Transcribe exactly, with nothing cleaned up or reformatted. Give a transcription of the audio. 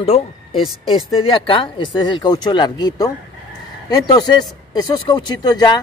Es este de acá, este es el caucho larguito. Entonces esos cauchitos ya